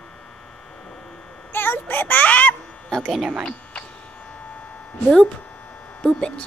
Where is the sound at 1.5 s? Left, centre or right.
Left.